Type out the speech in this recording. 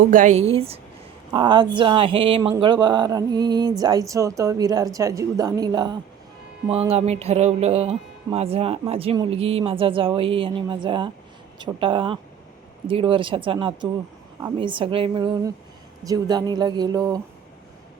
Guys, आज आहे मंगळवार आणि जायचं होतं विरारच्या जीवदानीला. मग आम्ही ठरवलं, माझी मुलगी, माझा जावई आणि माझा छोटा 1.5 वर्षाचा नातू, आम्ही सगळे मिळून जीवदानीला गेलो.